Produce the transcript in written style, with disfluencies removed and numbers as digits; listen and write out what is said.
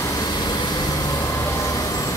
(no speech)